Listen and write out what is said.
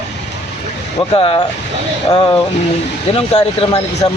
ఒక దినం కార్యక్రమానికి.